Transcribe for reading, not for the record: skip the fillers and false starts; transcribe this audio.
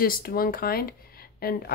Just one kind, and